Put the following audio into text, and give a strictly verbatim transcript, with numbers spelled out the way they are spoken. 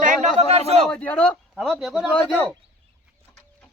Time ના બગાડશો. હેડો. હવે ભેગો ના થતો.